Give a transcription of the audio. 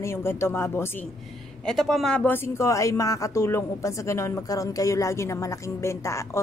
Yung ganito mga bossing. Ito po mga bossing ko ay makakatulong upang sa ganoon magkaroon kayo lagi ng malaking benta.